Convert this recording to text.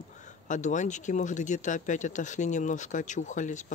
Одуванчики, может, где-то опять отошли, немножко очухались.